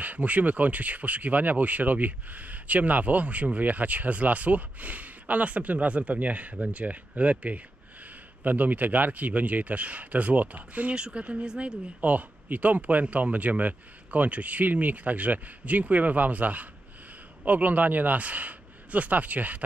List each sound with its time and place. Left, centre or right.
0.0 s speech: right
11.0 s speech: right
12.0 s speech: right